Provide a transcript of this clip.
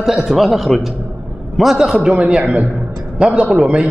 تأتي، ما تخرج، ما تخرج ومن يعمل. لا بد أقول ومن.